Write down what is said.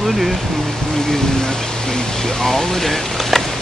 Of this, let me get in there so you can see all of that.